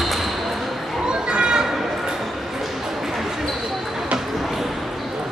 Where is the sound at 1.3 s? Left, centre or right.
Right.